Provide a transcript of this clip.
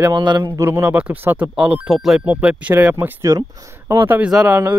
Elemanların durumuna bakıp satıp alıp toplayıp moplayıp bir şeyler yapmak istiyorum. Ama tabii zararına.